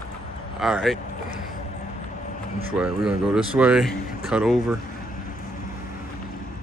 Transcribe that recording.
All right. Which way? We're gonna go this way, cut over.